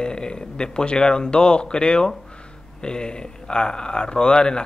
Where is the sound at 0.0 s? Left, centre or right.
Left.